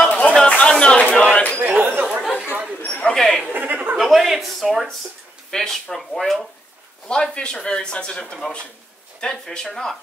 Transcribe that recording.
Hold up, I'm not done. Okay, the way it sorts fish from oil, live fish are very sensitive to motion. Dead fish are not.